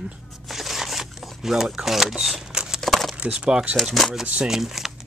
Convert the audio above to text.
Relic cards. This box has more of the same.